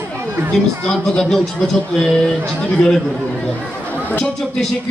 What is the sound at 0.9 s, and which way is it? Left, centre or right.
Speech, centre.